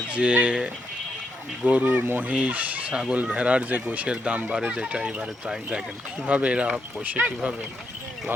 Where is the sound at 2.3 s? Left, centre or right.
Right.